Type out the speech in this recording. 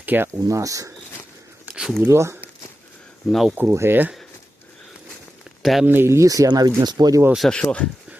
Таке у нас чудо навкруги. Темний ліс, я навіть не сподівався, що